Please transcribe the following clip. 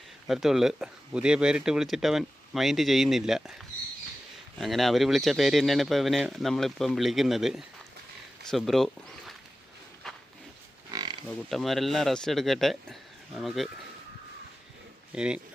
വരത്തുള്ളൂ. പുതിയ പേരിട്ട് വിളിച്ചിട്ടവൻ മൈൻഡ് ചെയ്യുന്നില്ല. അങ്ങനെ അവർ വിളിച്ച പേര് തന്നെയാണ് ഇപ്പോൾ ഇവനെ നമ്മളിപ്പം വിളിക്കുന്നത്, സുബ്രു. അപ്പോൾ കുട്ടന്മാരെല്ലാം റെസ്റ്റ് എടുക്കട്ടെ. നമുക്ക് ഇനി.